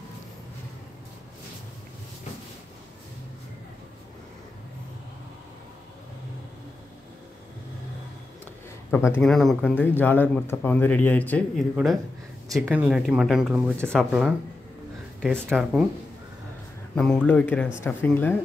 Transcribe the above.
இப்போ பார்த்திங்கன்னா நமக்கு வந்து ஜாலர் முத்தப்பா வந்து ரெடி ஆயிடுச்சு. இது கூட சிக்கன் இல்லாட்டி மட்டன் குழம்பு வச்சு சாப்பிட்லாம், டேஸ்ட்டாக இருக்கும். நம்ம உள்ளே வைக்கிற ஸ்டஃபிங்கில்.